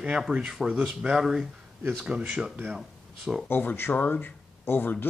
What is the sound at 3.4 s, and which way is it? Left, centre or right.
Speech, left.